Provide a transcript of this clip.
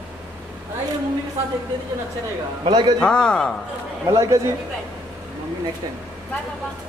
आइए मम्मी के साथ एक दे दीजिए ना, अच्छा रहेगा। मलाइका जी। हाँ। Malaika ji. Mummy next time.